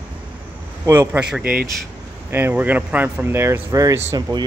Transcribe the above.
oil pressure gauge, and we're gonna prime from there. It's very simple.